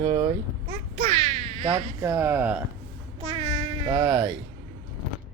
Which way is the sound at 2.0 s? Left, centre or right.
Centre.